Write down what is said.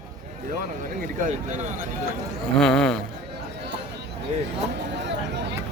ఏమన్నా కానీ.